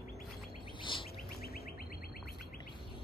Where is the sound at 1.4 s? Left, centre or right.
Left.